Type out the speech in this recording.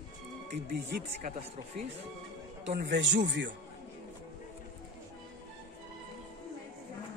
Την πηγή της καταστροφής, τον Βεζούβιο.